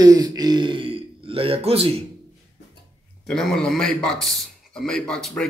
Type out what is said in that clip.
Y la jacuzzi. Tenemos la Maybach Break.